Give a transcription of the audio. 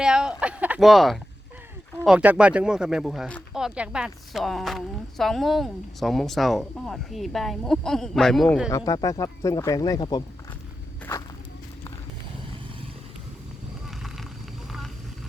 แล้ว บ่ออกจากบ้านจังโมงครับแม่บุภา ออกจากบ้าน2 โมง 2 โมงเช้า มาหอดพี่บ่ายโมง บ่ายโมงเอาไปไปครับเชิญเข้าไปข้างในครับผม